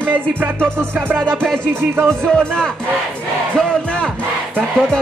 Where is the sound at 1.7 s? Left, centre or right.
Right.